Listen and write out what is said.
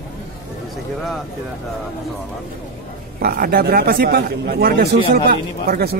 Jadi saya kira tidak ada persoalan. Pak, ada berapa sih Pak warga Sulsel Pak? Warga Sulsel.